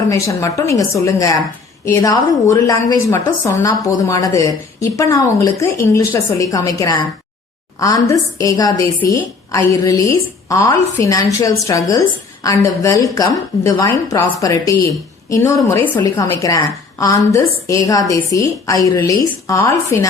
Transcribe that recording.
Affirmation மட்டும் நீங்க சொல்லுங்க. ஏதாவது ஒரு லாங்குவேஜ் மட்டும் சொன்னா போதுமானது. இப்ப நான் உங்களுக்கு இங்கிலீஷ்ல சொல்லி காமிக்கிறேன். On this Ekadasi, I release all financial struggles and welcome divine prosperity. இன்னொரு முறை சொல்லி காமிக்கிறேன். On this Ekadasi, I release all